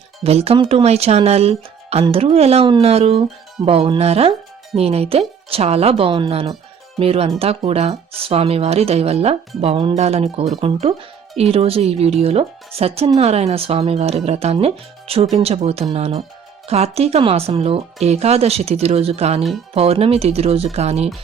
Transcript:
Welcome to my channel. అందరూ ఎలా ఉన్నారు? బాగున్నారా? నేనైతే చాలా బాగున్నాను. మీరు అంతా కూడా స్వామివారి దయ వల్ల బాగుండాలని కోరుకుంటూ ఈరోజు ఈ వీడియోలో సత్యనారాయణ స్వామివారి వ్రతాన్ని చూపించబోతున్నాను. కార్తీక మాసంలో ఏకాదశి తిథి రోజు కానీ పౌర్ణమి తిథి రోజు కానీ.